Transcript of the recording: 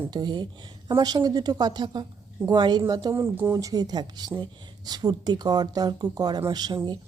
হয়ে। আমার সঙ্গে দুটো কথা কর, গোয়ারির মতো এমন গোঁজ হয়ে থাকিস নে। স্ফূর্তি কর, তর্ক কর আমার সঙ্গে।